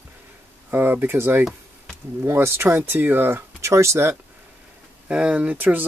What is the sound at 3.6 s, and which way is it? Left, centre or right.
Speech, right.